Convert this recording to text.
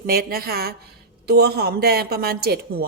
เม็ดนะคะ ตัวหอมแดงประมาณ 7 หัว